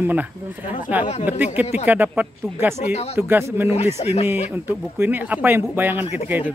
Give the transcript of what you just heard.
Pernah. Nah, berarti ketika dapat tugas menulis ini untuk buku ini, apa yang Bu bayangan ketika itu?